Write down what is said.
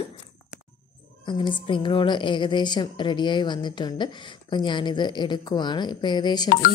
അങ്ങനെ spring role ഏകദേശം റെഡിയായി വന്നിട്ടുണ്ട്. അപ്പം ഞാനിത് എടുക്കുവാണ്. ഇപ്പോൾ ഏകദേശം ഈ